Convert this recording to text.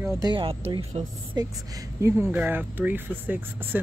They are 3 for $6. You can grab 3 for $6.